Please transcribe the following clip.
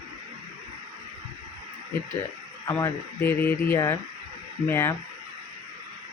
এটা আমাদের এরিয়ার ম্যাপ।